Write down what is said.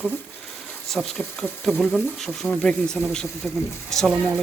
করবেন, সাবস্ক্রাইব করতে ভুলবেন না। সবসময় ব্রেকিং চ্যানেলের সাথে থাকবেন। আসসালামু আলাইকুম।